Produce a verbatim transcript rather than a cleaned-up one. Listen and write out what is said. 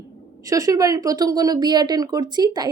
শ্বশুরবাড়ির প্রথম কোনো বিয়ে অ্যাটেন্ড করছি, তাই।